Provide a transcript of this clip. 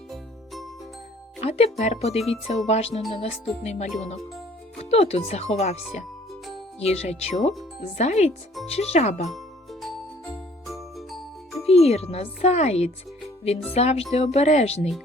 А тепер подивіться уважно на наступний малюнок. Хто тут заховався? Їжачок, заєць чи жаба? Вірно, заєць. Він завжди обережний.